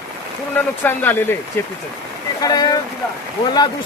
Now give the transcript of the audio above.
पूर्ण नुकसान झालेले आहे शेतीचं. इकडे ओला.